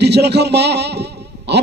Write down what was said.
Jila khamba.